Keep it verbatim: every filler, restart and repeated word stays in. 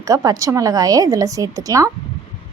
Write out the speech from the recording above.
பச்சை மிளகாயை இதில் சேர்த்துக்கலாம்.